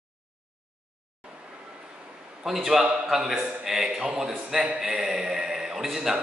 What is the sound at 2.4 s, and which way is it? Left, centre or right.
Speech, centre.